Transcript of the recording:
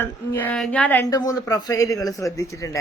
ഞാൻ 2-3 പ്രൊഫൈലുകൾ ശ്രദ്ധിച്ചിട്ടുണ്ട്.